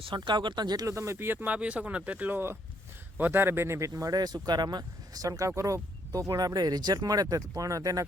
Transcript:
છંટકાવ કરતાં જેટલું તમે પિયતમાં આપી શકો ને તેટલો વધારે બેનિફિટ મળે સુકારામાં. છંટકાવ કરો તો પણ આપણે રિઝલ્ટ મળે, પણ તેના.